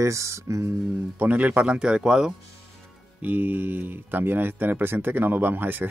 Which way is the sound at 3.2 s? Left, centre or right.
Right.